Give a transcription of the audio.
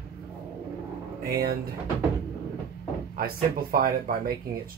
And I simplified it by making it